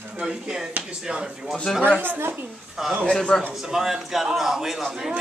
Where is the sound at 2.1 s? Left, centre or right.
Right.